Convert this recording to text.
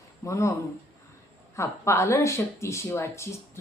म्हणून हा पालन शक्ती शिवाची.